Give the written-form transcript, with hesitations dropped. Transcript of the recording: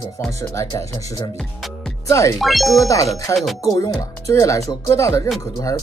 种方式来改善师生比。再一个，哥大的 title 够用了。就业来说，哥大的认可度还是。